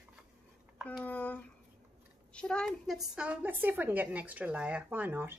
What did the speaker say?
Should I? Let's see if we can get an extra layer. Why not?